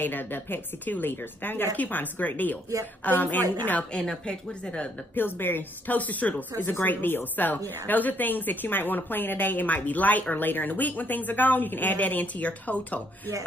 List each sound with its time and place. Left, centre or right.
0.0 s a woman's voice: left
3.9 s speech: centre
5.1 s a woman's voice: left